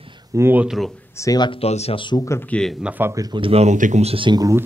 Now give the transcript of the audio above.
Um outro sem lactose, sem açúcar, porque na fábrica de pão de mel não tem como ser sem glúten.